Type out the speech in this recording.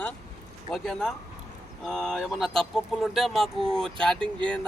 ఓకేనా? ఏమన్నా తప్పులు ఉంటే మాకు చాటింగ్ చేయండి.